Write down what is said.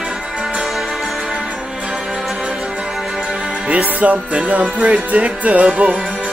Is something unpredictable.